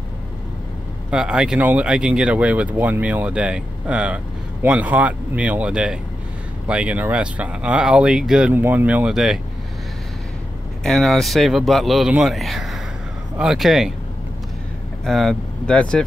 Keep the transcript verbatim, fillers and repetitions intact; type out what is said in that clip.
Uh, I can only, I can get away with one meal a day, uh, one hot meal a day, like in a restaurant. I, I'll eat good one meal a day, and I'll save a buttload of money. Okay, uh, that's it.